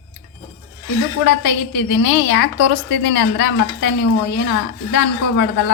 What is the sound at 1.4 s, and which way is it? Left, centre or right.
A woman's voice, left.